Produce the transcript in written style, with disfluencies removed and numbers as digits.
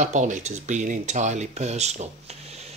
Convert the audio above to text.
Up on it as being entirely personal.